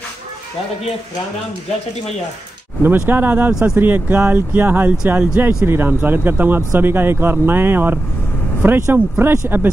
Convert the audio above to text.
ध्यान रखिए, राम राम, जय छठी मैया। नमस्कार, आदाब, सत श्री अकाल, क्या हाल चाल, जय श्री राम। स्वागत करता हूँ आप सभी का एक और नए और फ्रेश एपिसोड।